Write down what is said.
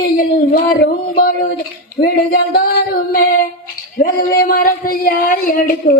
வரும் பொழுது வீடுகள் தோறுமே வெகு விமரசையாய் எடுக்கு.